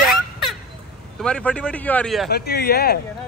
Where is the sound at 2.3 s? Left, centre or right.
Left.